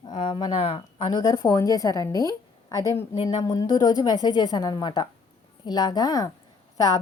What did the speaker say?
మన అనుగారు ఫోన్ చేశారండి. అదే నిన్న ముందు రోజు మెసేజ్ చేశాను అనమాట, ఇలాగా.